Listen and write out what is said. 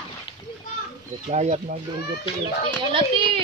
Layat magduhigot. Alati.